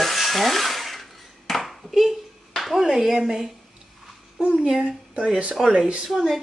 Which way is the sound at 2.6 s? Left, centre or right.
Centre.